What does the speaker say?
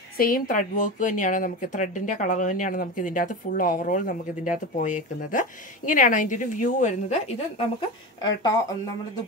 Same thread work തന്നെയാണ് നമുക്ക്, ത്രെഡിന്റെ കളർ തന്നെയാണ് നമുക്ക് ഇതിന്റെ അകത്ത് ഫുൾ ഓവറോൾ നമുക്ക് ഇതിന്റെ അകത്ത് പോയേക്കുന്നത്. ഇങ്ങനെയാണ് അതിന്റെ ഒരു വ്യൂ വരുന്നത്. ഇത് നമുക്ക് നമ്മുടെ.